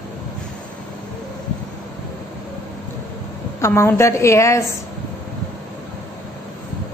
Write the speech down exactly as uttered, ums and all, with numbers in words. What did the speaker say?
Amount that A has.